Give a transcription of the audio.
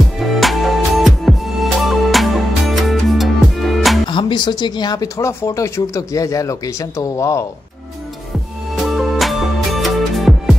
हम भी सोचे कि यहाँ पे थोड़ा फोटो शूट तो किया जाए, लोकेशन तो वाओ।